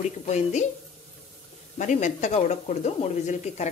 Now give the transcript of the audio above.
ఉడికిపోయింది. మరి మెత్తగా ఉడకకూడదు. 3 విజిల్కి కరెక్ట్.